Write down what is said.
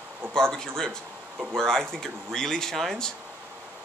Or barbecue ribs. But where I think it really shines